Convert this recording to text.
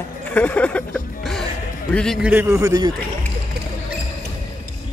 ウィリングイレブン風で言うとね。